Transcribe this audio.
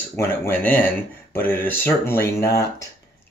When it went in, but it is certainly not